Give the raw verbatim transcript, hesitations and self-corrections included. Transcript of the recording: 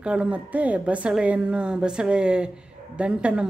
ಕಾಳು ಮತ್ತು ಬಸಳೆಯನ್ನು ಬಸಳೆ ದಂಟನ್ನು.